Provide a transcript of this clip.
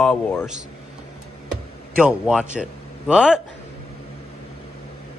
Wars. Don't watch it. What?